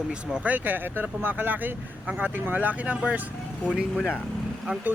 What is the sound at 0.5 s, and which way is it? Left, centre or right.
Speech, right.